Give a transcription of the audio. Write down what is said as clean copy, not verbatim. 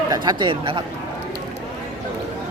จะชัดเจนนะครับ